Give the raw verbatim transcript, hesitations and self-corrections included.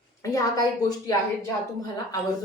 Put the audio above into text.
ह्या काही गोष्टी आहेत ज्या तुम्हाला आवर्जून.